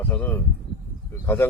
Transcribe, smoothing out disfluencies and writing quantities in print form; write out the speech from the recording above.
봐서는 가장.